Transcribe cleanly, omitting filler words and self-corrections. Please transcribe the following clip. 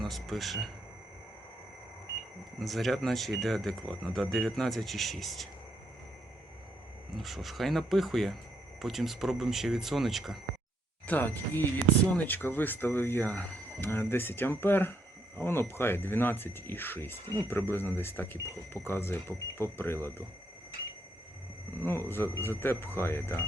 Нас пише. Заряд наче йде адекватно, да, 19,6. Ну що ж, хай напихує. Потім спробуємо ще від сонечка. Так, і від сонечка виставив я 10 ампер, а воно пхає 12,6. Ну, приблизно десь так і показує по приладу. Ну, зате пхає, да.